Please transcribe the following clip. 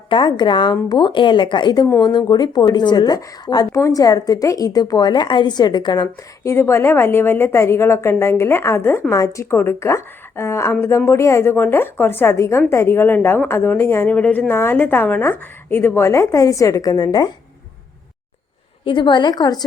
ഗ്രാമ്പു, ഏലക്ക ഇത് മൂന്നും കൂടി പൊടിച്ചത് ഉപ്പും ചേർത്തിട്ട് ഇതുപോലെ അരിച്ചെടുക്കണം. ഇതുപോലെ വലിയ വലിയ തരികളൊക്കെ ഉണ്ടെങ്കിൽ അത് മാറ്റി കൊടുക്കുക. അമൃതം പൊടി ആയതുകൊണ്ട് കുറച്ചധികം തരികളുണ്ടാവും. അതുകൊണ്ട് ഞാനിവിടെ ഒരു 4 തവണ ഇതുപോലെ തരിച്ചെടുക്കുന്നുണ്ട്. ഇതുപോലെ കുറച്ച്